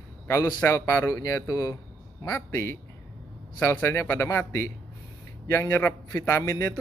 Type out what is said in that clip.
Kalau sel parunya itu mati, sel-selnya pada mati, yang nyerap vitaminnya itu